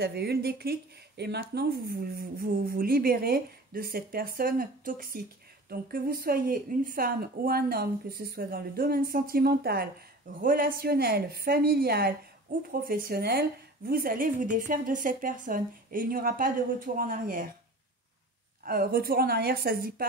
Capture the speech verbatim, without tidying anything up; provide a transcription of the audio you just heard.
Avez eu le déclic et maintenant vous vous, vous, vous libérez de cette personne toxique. Donc que vous soyez une femme ou un homme, que ce soit dans le domaine sentimental, relationnel, familial ou professionnel, vous allez vous défaire de cette personne et il n'y aura pas de retour en arrière. Euh, retour en arrière, ça ne se dit pas.